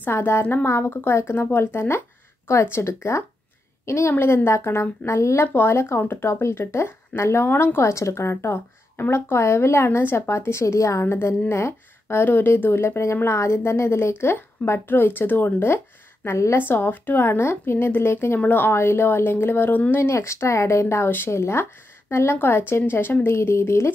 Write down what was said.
സാധാരണ മാവൊക്കെ കുഴക്കുന്ന പോലെ തന്നെ കുഴച്ചെടുക്കുക. ഇനി നമ്മളിത് എന്താക്കണം, നല്ല പോലെ കൗണ്ടർ ടോപ്പിലിട്ടിട്ട് നല്ലോണം കുഴച്ചെടുക്കണം കേട്ടോ. നമ്മളെ കുഴവിലാണ് ചപ്പാത്തി ശരിയാണ് തന്നെ, വേറെ ഒരു ഇതുമില്ല. പിന്നെ നമ്മൾ ആദ്യം തന്നെ ഇതിലേക്ക് ബട്ടർ ഒഴിച്ചത് കൊണ്ട് നല്ല സോഫ്റ്റുമാണ്. പിന്നെ ഇതിലേക്ക് നമ്മൾ ഓയിലോ അല്ലെങ്കിൽ വേറെ ഒന്നും ഇനി എക്സ്ട്രാ ആഡ് ചെയ്യേണ്ട ആവശ്യമില്ല. നല്ല കുഴച്ചതിന് ശേഷം ഇത് ഈ രീതിയിൽ